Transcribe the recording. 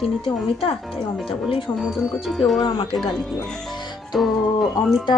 চিনিতে অমিতা, তাই অমিতা বলেই সম্বোধন করছি, কেউ আমাকে গালি দিও না। তো অমিতা।